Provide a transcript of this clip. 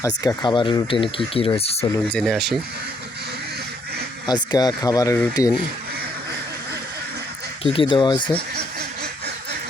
আজকে খাবারের রুটিন কি কি রয়েছে চলুন জেনে আসি। আজকে খাবারের রুটিন কি কি দেওয়া হয়েছে।